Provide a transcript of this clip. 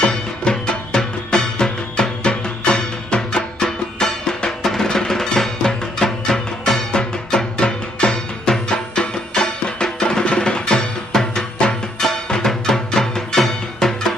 (no speech)